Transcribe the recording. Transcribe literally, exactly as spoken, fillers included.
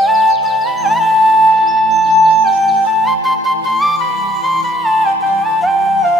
(no speech)